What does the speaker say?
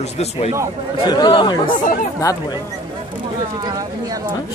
This way. 2 kilometers that way. Huh?